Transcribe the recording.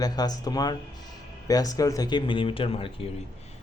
লেখা আছে তোমার প্যাসকেল থেকে মিলিমিটার মার্কিউরি।